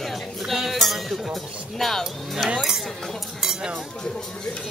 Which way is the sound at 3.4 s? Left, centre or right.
Centre.